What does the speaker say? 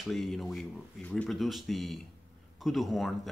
You know, we reproduced the kudu horn.